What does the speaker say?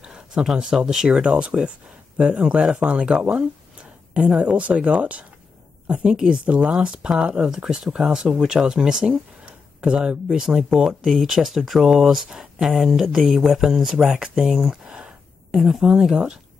sometimes sold the She-Ra dolls with. But I'm glad I finally got one. And I also got, I think is the last part of the Crystal Castle which I was missing, because I recently bought the chest of drawers and the weapons rack thing, and I finally got